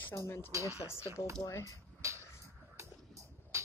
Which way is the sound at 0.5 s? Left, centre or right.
Right.